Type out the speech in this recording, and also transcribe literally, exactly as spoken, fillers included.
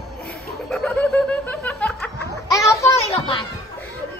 誒，我幫你錄埋。